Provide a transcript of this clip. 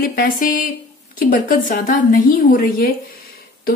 पैसे की बरकत ज्यादा नहीं हो रही है। तो।